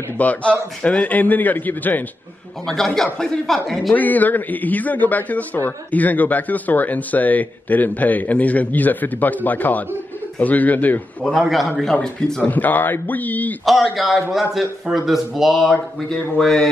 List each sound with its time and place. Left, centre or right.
0.2 s speech: left
2.6 s speech: centre
3.9 s speech: left
11.4 s speech: centre
11.8 s speech: centre
12.4 s speech: left
13.7 s speech: centre
16.3 s speech: centre